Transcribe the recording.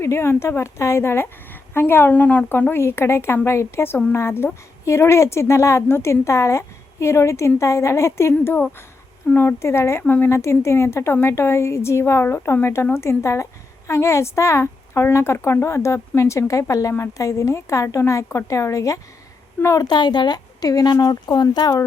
Video ಅಂತ ಬರ್ತಾ ಇದ್ದಾಳೆ. ಹಾಗೆ ಅವಳನ್ನು ನೋಡಿಕೊಂಡು ಈ ಕಡೆ ಕ್ಯಾಮ್ರಾ ಇಟ್ಟೆ, ಸುಮ್ಮನಾದ್ಲು. ಈರುಳ್ಳಿ ಹೆಚ್ಚಿದ್ನಲ್ಲ, ಅದನ್ನೂ ತಿಂತಾಳೆ. ಈರುಳ್ಳಿ ತಿಂತಾ ಇದ್ದಾಳೆ, ತಿಂದು ನೋಡ್ತಿದ್ದಾಳೆ ಮಮ್ಮಿನ ತಿಂತೀನಿ ಅಂತ. ಟೊಮೆಟೊ ಜೀವ ಅವಳು, ಟೊಮೆಟೊನೂ ತಿಂತಾಳೆ. ಹಾಗೆ ಹೆಚ್ಚ್ತಾ ಅವಳನ್ನ ಕರ್ಕೊಂಡು ಅದು ಮೆಣಸಿನ್ಕಾಯಿ ಪಲ್ಯ ಮಾಡ್ತಾಯಿದ್ದೀನಿ. ಕಾರ್ಟೂನ್ ಹಾಕಿಕೊಟ್ಟೆ ಅವಳಿಗೆ, ನೋಡ್ತಾ ಇದ್ದಾಳೆ. ಟಿವಿನ ನೋಡ್ಕೊತ ಅವಳು.